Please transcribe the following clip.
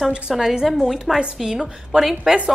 De que seu nariz é muito mais fino, porém, pessoalmente